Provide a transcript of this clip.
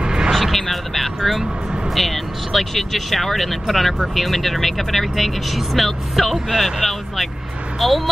She came out of the bathroom and she had just showered and then put on her perfume and did her makeup and everything, and she smelled so good. And I was like, oh